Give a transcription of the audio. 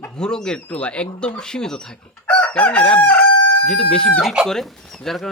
মোরগের টোলা একদম সীমিত থাকে, কারণ এরা যেহেতু বেশি ব্রিড করে, যার কারণে।